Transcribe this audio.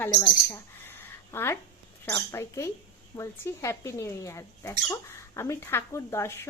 ভালোবাসা। আর সবাইকেই বলছি happy new year. দেখো আমি ঠাকুর দর্শন।